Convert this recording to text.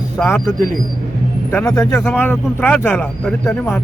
साथ दिली. त्यांना त्यांच्या समाजातून त्रास झाला तरी त्यांनी.